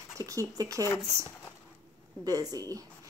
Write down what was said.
to keep the kids busy.